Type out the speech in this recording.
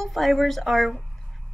Fibers are